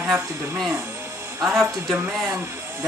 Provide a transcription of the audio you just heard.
Have to demand. I have to demand.